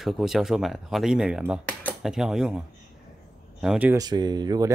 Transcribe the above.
车库销售买的，花了1美元吧，还挺好用啊。然后这个水如果量。